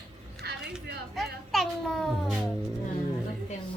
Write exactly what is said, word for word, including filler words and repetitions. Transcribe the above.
แตงโม โอ้โห แตงโม